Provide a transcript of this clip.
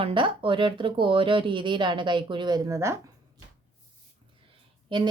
ഉണ്ട്. ഓരോരുത്തർക്കും ഓരോ രീതിയിലാണ് കൈക്കുഴി വരുന്നത്.